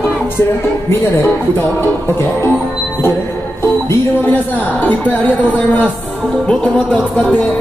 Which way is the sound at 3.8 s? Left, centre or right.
Left.